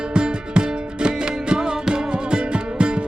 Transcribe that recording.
Dinabandhu.